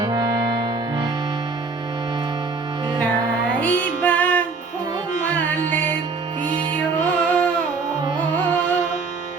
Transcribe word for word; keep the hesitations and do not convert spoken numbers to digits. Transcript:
নাই বা ঘুমালে প্রিয়।